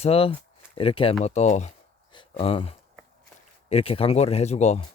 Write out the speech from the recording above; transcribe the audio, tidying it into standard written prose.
이렇게 뭐 또 이렇게 광고를 해주고.